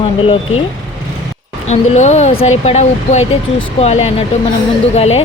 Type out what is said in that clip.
అందులో సరిపడా ఉప్పు అయితే చూసుకోవాలి అన్నట్టు మనం ముందుగాలే.